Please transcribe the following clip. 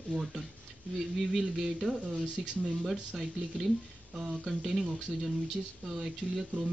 Water. We will get a six-membered cyclic ring containing oxygen, which is actually a chromium.